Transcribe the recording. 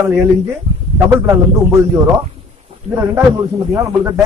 Panel 7 inch, double panel வந்து 9 inch வரும். இதுல ரெண்டாவது விஷயம் பார்த்தீங்கன்னா நம்மளுக்கு.